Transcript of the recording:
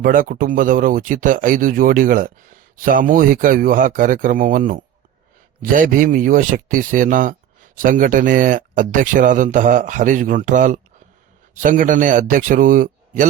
ಬಡ ಕುಟುಂಬದವರ ಉಚಿತ 5 ಜೋಡಿಗಳ ಸಾಮೂಹಿಕ ವಿವಾಹ ಕಾರ್ಯಕ್ರಮವನ್ನು ಜೈ ಭೀಮ್ ಯುವ ಶಕ್ತಿ ಸೇನಾ ಸಂಘಟನೆಯ ಅಧ್ಯಕ್ಷರಾದಂತಹ ಹರೀಶ್ ಗುಂಟ್ರಾಲ್, ಸಂಘಟನೆಯ ಅಧ್ಯಕ್ಷರು.